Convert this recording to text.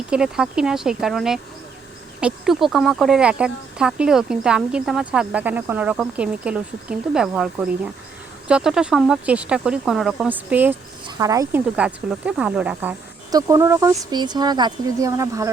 কেমিক্যালে থাকি না, সেই কারণে একটু পোকামাকড়ের অ্যাটাক থাকলেও কিন্তু আমি কিন্তু আমার ছাদ বাগানে কোনো রকম কেমিক্যাল ওষুধ কিন্তু ব্যবহার করি না। যতটা সম্ভব চেষ্টা করি কোনো রকম স্প্রে ছাড়াই কিন্তু গাছগুলোকে ভালো রাখার। তো কোনো রকম স্প্রে ছাড়া গাছকে যদি আমরা ভালো